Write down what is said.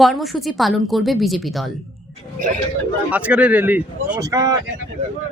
কর্মসূচি পালন করবে বিজেপি দল। আজকের এই র্যালি। নমস্কার।